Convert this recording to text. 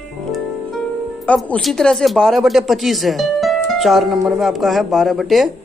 अब उसी तरह से 12/25 है, 4 नंबर में आपका है 12 बटे।